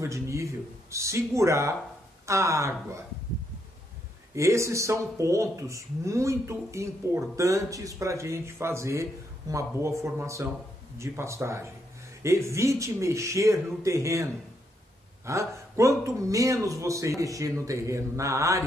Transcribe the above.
De nível, segurar a água. Esses são pontos muito importantes para a gente fazer uma boa formação de pastagem. Evite mexer no terreno. Tá? Quanto menos você mexer no terreno, na área,